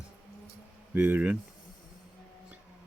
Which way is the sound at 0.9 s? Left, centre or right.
Right.